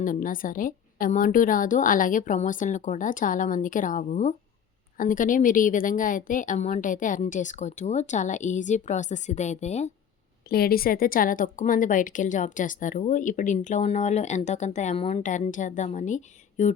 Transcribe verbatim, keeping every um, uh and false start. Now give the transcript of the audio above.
ఉన్నా సరే అమౌంట్ రాదు, అలాగే ప్రమోషన్లు కూడా చాలామందికి రావు. అందుకనే మీరు ఈ విధంగా అయితే అమౌంట్ అయితే ఎర్న్ చేసుకోవచ్చు. చాలా ఈజీ ప్రాసెస్ ఇదైతే. లేడీస్ అయితే చాలా తక్కువ మంది బయటికి వెళ్ళి జాబ్ చేస్తారు. ఇప్పుడు ఇంట్లో ఉన్న వాళ్ళు ఎంతో కొంత అమౌంట్ ఎర్న్ చేద్దామని.